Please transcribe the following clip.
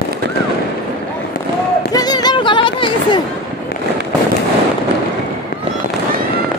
ধীরে ধীরে আমার গলা ব্যথা হয়ে গেছে।